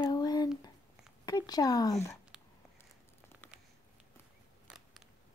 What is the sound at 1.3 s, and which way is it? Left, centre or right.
Speech, centre.